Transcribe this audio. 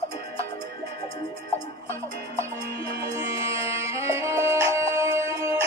(no speech)